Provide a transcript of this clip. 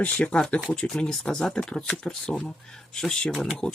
Що ще карти хочуть мені сказати про цю персону? Що ще вони хочуть?